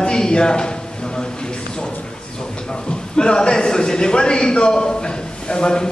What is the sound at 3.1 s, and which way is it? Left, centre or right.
A man's voice, left.